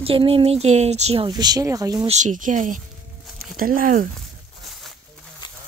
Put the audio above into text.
Chị mẹ chị chỉ học chút xíu để họ dùng xí kia ta lâu.